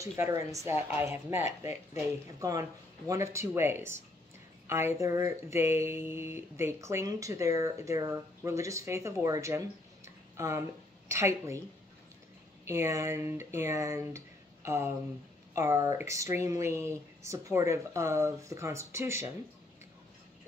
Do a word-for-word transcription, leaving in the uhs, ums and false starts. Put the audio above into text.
Two veterans that I have met, that they have gone one of two ways. Either they they cling to their their religious faith of origin um, tightly, and and um, are extremely supportive of the Constitution.